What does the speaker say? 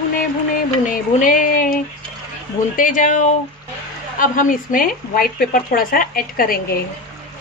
भुने भुने भुने भुने, भूनते जाओ। अब हम इसमें वाइट पेपर थोड़ा सा ऐड करेंगे।